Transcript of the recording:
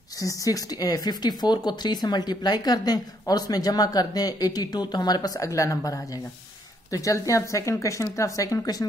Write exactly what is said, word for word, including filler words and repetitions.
Sixty fifty four को three से multiply कर दें और उसमें जमा कर दें एटी टू, तो हमारे पास अगला नंबर आ जाएगा। तो चलते हैं अब सेकंड क्वेश्चन की तरफ। Second question.